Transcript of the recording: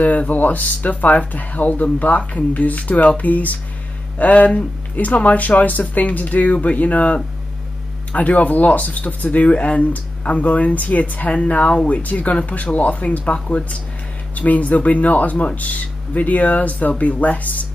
Of a lot of stuff, I have to hold them back and do just do LPs. It's not my choice of thing to do, but you know, I do have lots of stuff to do, and I'm going into year 10 now, which is going to push a lot of things backwards, which means there'll be not as much videos, there'll be less.